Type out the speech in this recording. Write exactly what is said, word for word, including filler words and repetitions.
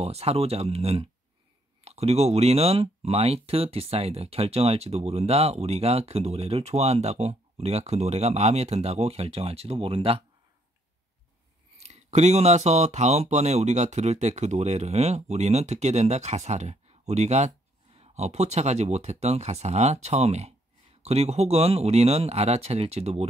사로잡는. 그리고 우리는 might decide, 결정할지도 모른다. 우리가 그 노래를 좋아한다고, 우리가 그 노래가 마음에 든다고 결정할지도 모른다. 그리고 나서 다음번에 우리가 들을 때 그 노래를 우리는 듣게 된다. 가사를, 우리가 어, 포착하지 못했던 가사 처음에. 그리고 혹은 우리는 알아차릴지도 모르.